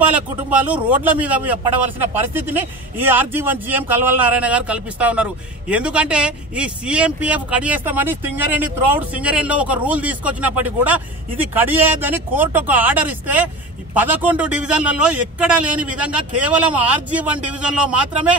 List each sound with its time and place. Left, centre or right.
0.1 s a man's voice: centre